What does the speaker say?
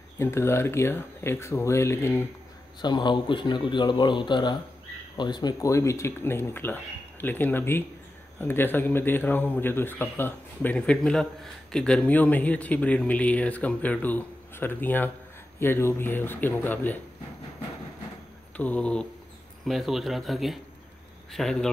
इंतज़ार किया, एग्स हुए, लेकिन समहाउ कुछ ना कुछ गड़बड़ होता रहा और इसमें कोई भी चिक नहीं निकला। लेकिन अभी जैसा कि मैं देख रहा हूँ, मुझे तो इसका बड़ा बेनिफिट मिला कि गर्मियों में ही अच्छी ब्रीड मिली है as compare to सर्दियाँ या जो भी है उसके मुकाबले। तो मैं सोच रहा था कि शायद।